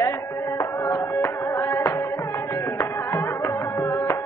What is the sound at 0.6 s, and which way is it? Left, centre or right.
Music, left.